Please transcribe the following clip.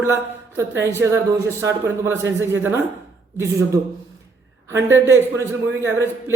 तर 83,260पर्यंत तुम्हाला सेन्सेक्स येताना दिसू शकतो. 100 day exponential moving average.